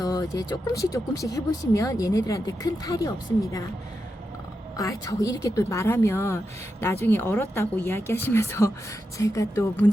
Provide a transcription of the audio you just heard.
이제 조금씩 조금씩 해보시면 얘네들한테 큰 탈이 없습니다. 아, 저 이렇게 또 말하면 나중에 얼었다고 이야기하시면서 제가 또.